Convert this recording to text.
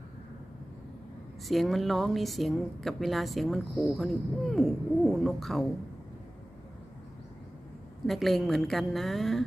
เสียงมันร้องนี่เสียงกับเวลาเสียงมันขู่เขานี่อู้อู้นกเขา นักเลงเหมือนกันนะ